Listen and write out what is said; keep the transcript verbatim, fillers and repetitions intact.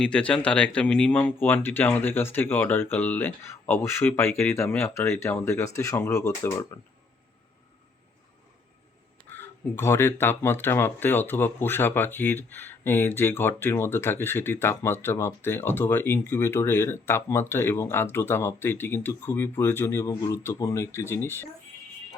নিতে চান তারা একটা মিনিমাম কোয়ান্টিটি আমাদের কাছ থেকে অর্ডার করলে অবশ্যই পাইকারি দামে আপনারা এটি আমাদের কাছ থেকে সংগ্রহ করতে পারবেন। ঘরের তাপমাত্রা মাপতে অথবা পোষা পাখির যে ঘরটির মধ্যে থাকে সেটি তাপমাত্রা মাপতে অথবা ইনকিউবেটরের তাপমাত্রা এবং আর্দ্রতা মাপতে এটি কিন্তু খুবই প্রয়োজনীয় এবং গুরুত্বপূর্ণ একটি জিনিস।